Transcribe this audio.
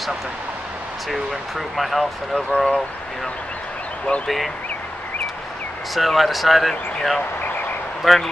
Something to improve my health and overall, well-being. So I decided, learned a